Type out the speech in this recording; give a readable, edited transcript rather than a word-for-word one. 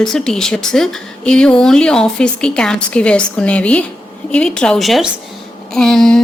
T shirts, ఇవి only ఆఫీస్కి క్యాంప్స్కి వేసుకునేవి. ఇవి ట్రౌజర్స్. అండ్.